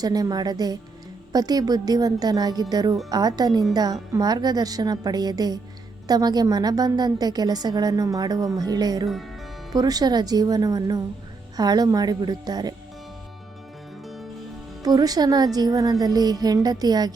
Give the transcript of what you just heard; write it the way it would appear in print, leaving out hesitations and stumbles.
ಮಾಡದೆ, ಪತಿ ಬುದ್ಧಿವಂತನಾಗಿದ್ದರೂ ಆತನಿಂದ ಮಾರ್ಗದರ್ಶನ ಪಡೆಯದೆ ತಮಗೆ ಮನಬಂದಂತೆ ಕೆಲಸಗಳನ್ನು ಮಾಡುವ ಮಹಿಳೆಯರು ಪುರುಷರ ಜೀವನವನ್ನು ಹಾಳು ಮಾಡಿಬಿಡುತ್ತಾರೆ. ಪುರುಷನ ಜೀವನದಲ್ಲಿ ಹೆಂಡತಿಯಾಗಿ.